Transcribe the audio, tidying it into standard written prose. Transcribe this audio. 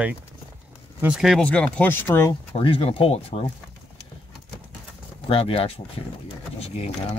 This cable's going to push through, or he's going to pull it through. Grab the actual cable. Yeah, just yank on